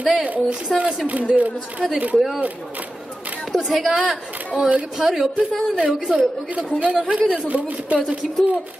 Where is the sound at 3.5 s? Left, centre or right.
Centre.